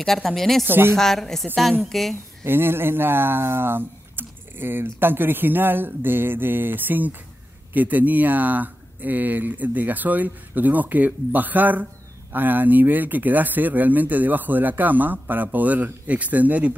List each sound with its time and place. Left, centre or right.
0.0 s a woman's voice: centre
0.7 s a woman's voice: right
0.9 s a woman's voice: centre
2.4 s speech: right